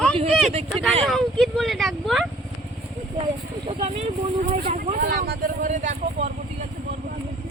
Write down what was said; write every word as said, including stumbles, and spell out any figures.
হয়েছে দেখছি তোকে আমি অঙ্কিত বলে ডাকবো, তোকে আমি বনু ভাই ডাকবো। আমাদের ঘরে দেখো বরবটি গাছে বরবটি হয়েছে।